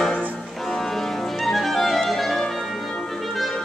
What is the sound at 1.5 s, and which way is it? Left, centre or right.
Music, centre.